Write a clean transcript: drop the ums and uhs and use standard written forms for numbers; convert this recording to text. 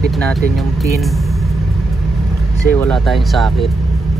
Pit natin yung pin kasi wala tayong sakit.